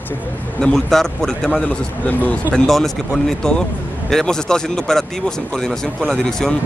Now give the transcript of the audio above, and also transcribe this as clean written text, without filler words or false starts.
De multar por el tema de los pendones que ponen y todo. Hemos estado haciendo operativos en coordinación con la Dirección